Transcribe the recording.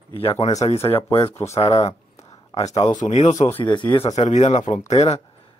Y ya con esa visa ya puedes cruzar a Estados Unidos, o si decides hacer vida en la frontera.